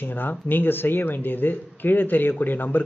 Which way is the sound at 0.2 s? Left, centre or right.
Left.